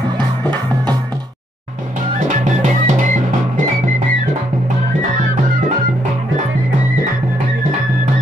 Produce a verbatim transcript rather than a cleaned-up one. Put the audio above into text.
(no speech)